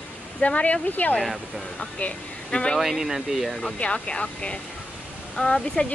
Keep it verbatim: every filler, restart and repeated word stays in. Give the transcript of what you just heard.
Zamhari Official ya? Ya, betul. Oke. Di bawah ini nanti ya. Oke, oke, oke. Uh, bisa juga.